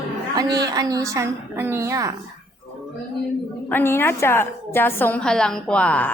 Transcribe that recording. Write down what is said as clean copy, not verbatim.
อันนี้ฉัน อันนี้อ่ะ อันนี้น่าจะทรงพลังกว่า